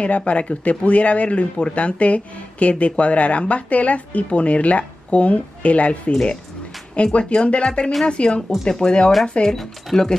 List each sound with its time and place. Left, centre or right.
0.0 s speech: left